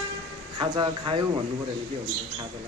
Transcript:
खाजा खायो भन्नु पऱ्यो भने के भन्छ खाजालाई?